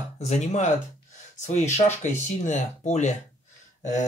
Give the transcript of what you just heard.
Занимают своей шашкой сильное поле.